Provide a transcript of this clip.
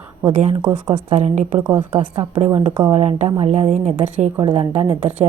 ఉదయాన్నే కోసుకొస్తారండి. ఇప్పుడు కోసుకొస్తే అప్పుడే వండుకోవాలంట. మళ్ళీ అది నిద్ర చేయకూడదంట. నిద్ర.